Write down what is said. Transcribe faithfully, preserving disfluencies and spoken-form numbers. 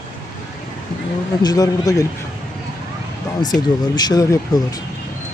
Öğrenciler burada gelip dans ediyorlar, bir şeyler yapıyorlar.